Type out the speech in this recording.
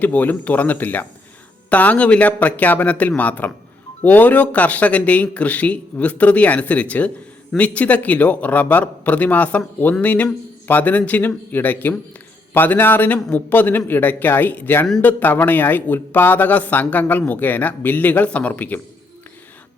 പോലും തുറന്നിട്ടില്ല. താങ്ങുവില പ്രഖ്യാപനത്തിൽ മാത്രം. ഓരോ കർഷകന്റെയും കൃഷി വിസ്തൃതി അനുസരിച്ച് നിശ്ചിത കിലോ റബ്ബർ പ്രതിമാസം 1-നും 15-നും ഇടയ്ക്കും 16-നും 30-നും ഇടയ്ക്കായി രണ്ട് തവണയായി ഉൽപ്പാദക സംഘങ്ങൾ മുഖേന ബില്ലുകൾ സമർപ്പിക്കും.